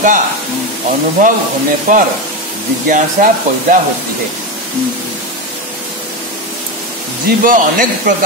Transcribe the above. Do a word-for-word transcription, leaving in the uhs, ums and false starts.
का अनुभव होने पर जिज्ञासा पैदा होती है। जीव अनेक प्रकार।